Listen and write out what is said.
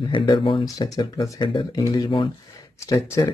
Header bond, stretcher plus header, English bond, stretcher.